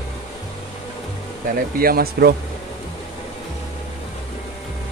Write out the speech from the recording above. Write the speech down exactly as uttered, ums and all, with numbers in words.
Telepia Mas Bro.